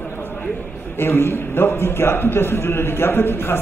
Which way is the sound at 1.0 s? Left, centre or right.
Left.